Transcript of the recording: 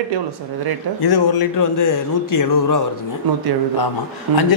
Rate எவ்வளோ sir இது rate? இது ஒரு லிட்டர் வந்து 170 ரூபா வருதுங்க. 170. ஆமாம். 5.